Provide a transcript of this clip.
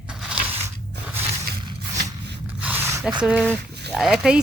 একটা।